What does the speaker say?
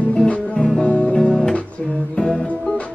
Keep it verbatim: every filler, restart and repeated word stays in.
(no speech)